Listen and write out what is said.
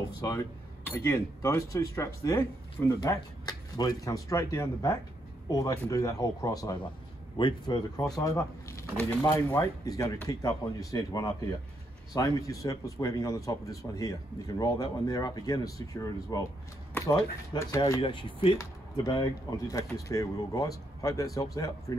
So again, those two straps there from the back will either come straight down the back or they can do that whole crossover. We prefer the crossover, and then your main weight is going to be picked up on your center one up here. Same with your surplus webbing on the top of this one here. You can roll that one there up again and secure it as well. So that's how you'd actually fit the bag onto the back of your spare wheel, guys. Hope that helps out.